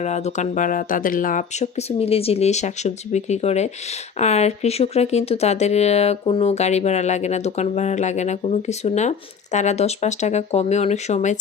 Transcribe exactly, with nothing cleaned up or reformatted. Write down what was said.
দোকান ভাড়া, তাদের লাভ সব কিছু মিলিয়ে ঝিলিয়ে শাকসবজি বিক্রি করে। আর কৃষকরা কিন্তু তাদের কোনো গাড়ি ভাড়া লাগে না, দোকান ভাড়া লাগে না, কোনো কিছু না। তারা দশ পাঁচ টাকা কমে অনেক সময়।